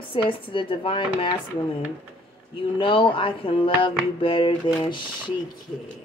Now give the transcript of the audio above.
Says to the divine masculine, you know I can love you better than she can.